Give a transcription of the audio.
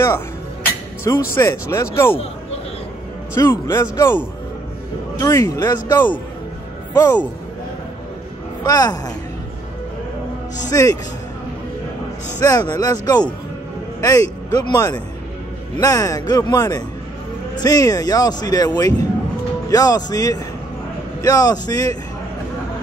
Yeah. 2 sets, let's go. 2, let's go. 3, let's go. 4, 5, 6, 7, let's go. 8, good money. 9, good money. 10, y'all see that weight. Y'all see it. Y'all see it.